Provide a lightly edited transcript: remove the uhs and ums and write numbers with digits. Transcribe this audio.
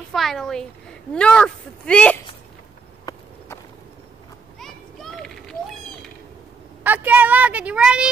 Finally, nerf this! Let's go, boy! Okay, Logan, you ready?